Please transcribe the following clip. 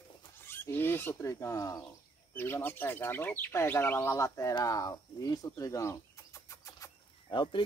Isso, Trigão. Trigão na pegada, ô pegada lá na lateral. Isso, Trigão. É o Trigão.